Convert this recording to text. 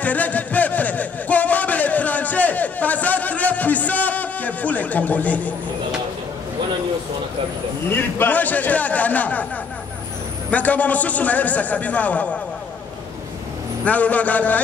L'intérêt du peuple. Comment l'étranger baza très puissant que vous les Congolais? Moi, j'étais à Ghana. Makambo mosusu nayebisaka bino awa, nalobaka.